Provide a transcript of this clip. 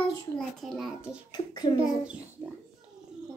Sulat elədik. Kıpkırmızı. Sulat.